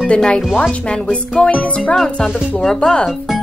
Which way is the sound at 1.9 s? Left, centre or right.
Centre.